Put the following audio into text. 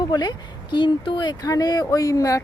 বলে, কিন্তু এখানে ওই